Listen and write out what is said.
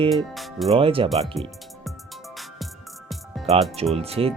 রয় যা বাকি। কাজ চলছে।